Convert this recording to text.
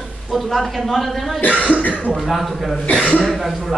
Outro lado que é noradrenalina. Un lato che è l'adrenalina e l'altro.